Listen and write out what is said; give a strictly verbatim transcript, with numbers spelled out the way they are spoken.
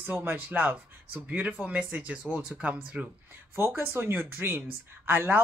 So much love. So beautiful message as well to come through. Focus on your dreams. Allow.